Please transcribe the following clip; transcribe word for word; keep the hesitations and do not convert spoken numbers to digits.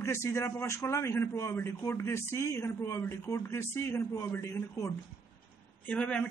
C দ্বারা প্রকাশ করলাম, এখানে প্রবাবিলিটি, কোডকে সি, এখানে প্রবাবিলিটি, কোডকে সি, এখানে প্রবাবিলিটি, এখানে কোড। এভাবে আমি।